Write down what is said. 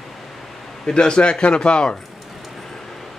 It does that kind of power.